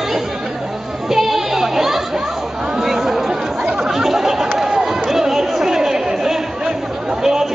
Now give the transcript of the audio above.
せーの。間違いないですね。